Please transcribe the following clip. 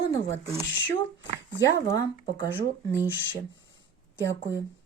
Виконувати що, я вам покажу нижче. Дякую.